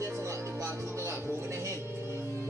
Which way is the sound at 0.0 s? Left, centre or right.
Right.